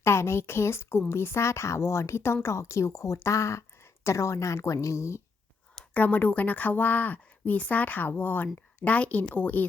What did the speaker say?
แต่ในเคสกลุ่มวีซ่าถาวรที่ต้องรอคิวโควต้าจะรอนานกว่านี้ เรามาดูกันนะคะว่าวีซ่าถาวรได้ NOA